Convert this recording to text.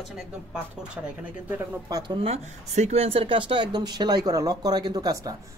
একদম পাথর ছাড়া, এখানে কিন্তু এটা কোনো পাথর না, সিকোয়েন্সের কাজটা একদম সেলাই করা, লক করা কিন্তু কাজটা।